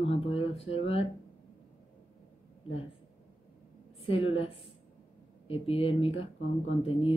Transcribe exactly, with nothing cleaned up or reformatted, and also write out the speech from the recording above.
Vamos a poder observar las células epidérmicas con contenido.